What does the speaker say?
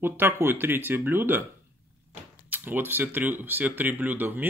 Вот такое третье блюдо. Вот все три блюда вместе.